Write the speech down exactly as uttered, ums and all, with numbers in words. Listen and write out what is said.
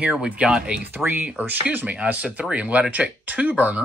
Here we've got a three, or excuse me, I said three. I'm glad I checked, two burner.